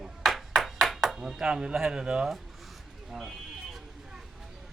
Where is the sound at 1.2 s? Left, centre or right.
Centre.